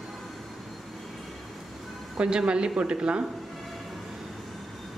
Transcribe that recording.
கொஞ்சம் மல்லி போட்டுக்கலாம்.